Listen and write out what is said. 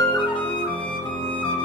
(no speech)